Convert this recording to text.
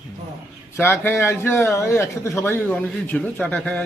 চা খেয়ে আইসে এই একসাথে সবাই অনেকেই ছিল, চাটা খেয়ে।